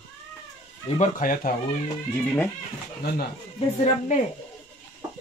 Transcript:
एक बार खाया था वो। जीबी में? ना ना। में।